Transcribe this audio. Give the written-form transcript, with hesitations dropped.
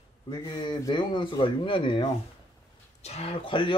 근데 이게 내용연수가 6년이에요. 잘 관리.